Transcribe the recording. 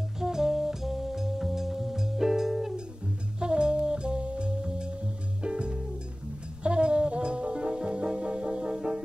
(no speech)